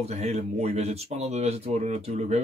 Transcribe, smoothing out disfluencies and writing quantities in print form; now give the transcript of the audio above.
Een hele mooie wedstrijd, spannende wedstrijd worden natuurlijk. We hebben